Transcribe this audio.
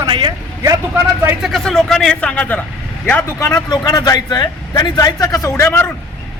नाहीये. या दुकानात जायचं कसं लोकांनी हे सांगा जरा. या दुकानात लोकांना जायचंय, त्यांनी जायचं कसं? उड्या मारून?